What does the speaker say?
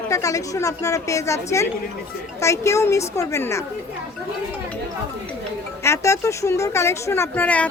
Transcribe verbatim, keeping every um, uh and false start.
একটা কালেকশন আপনারা পেয়ে যাচ্ছেন, তাই কেউ মিস করবেন না। এত এত সুন্দর কালেকশন আপনারা।